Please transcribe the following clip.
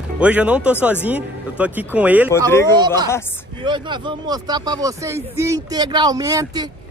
Hoje eu não tô sozinho, eu tô aqui com ele, Rodrigo Vaz. E hoje nós vamos mostrar pra vocês integralmente.